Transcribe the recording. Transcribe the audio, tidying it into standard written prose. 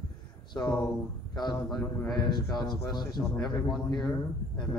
So God, we ask God's blessings on everyone here, and